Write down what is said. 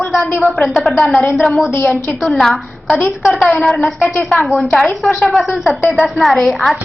गांधी व पंतप्रधान नरेंद्र मोदी यांची तुलना कधीच करता येणार नसल्याचे सांगून 40 वर्षापासून सत्तेत असणारे आज.